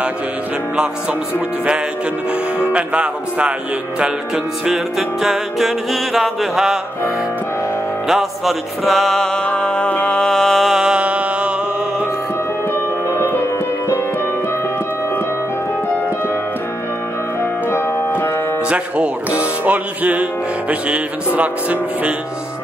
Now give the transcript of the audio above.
Glimlach soms moet wijken? En waarom sta je telkens weer te kijken hier aan de haag? Dat is wat ik vraag. Zeg hoor eens, Olivier, we geven straks een feest.